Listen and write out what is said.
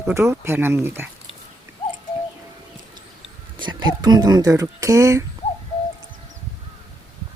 으로 변합니다. 자, 배풍등도 이렇게.